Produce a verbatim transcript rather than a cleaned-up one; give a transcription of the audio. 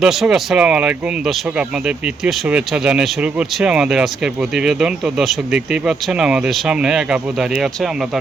দর্শক আসসালামু আলাইকুম। দর্শক, আপনাদের প্রীতি ও শুভেচ্ছা জানিয়ে শুরু করছি আমাদের আজকের প্রতিবেদন। তো দর্শক, দেখতেই পাচ্ছেন আমাদের সামনে এক আপু দাঁড়িয়ে আছে, আমরা তার।